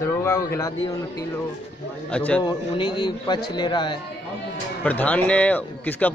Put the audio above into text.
दरोगा को खिला दिए उन तीन लोग। अच्छा। तो वो उन्हीं की पक्ष ले रहा है। प्रधान ने किसका?